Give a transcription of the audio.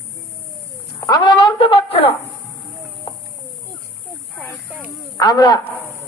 আমরা মানতে পারছি না। আমরা।